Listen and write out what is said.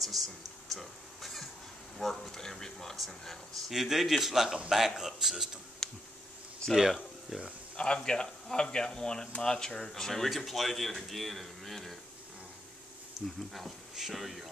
System to work with the ambient mics in house. Yeah, they're just like a backup system. So Yeah. I've got one at my church. I mean, we can play it again in a minute. I'll show you.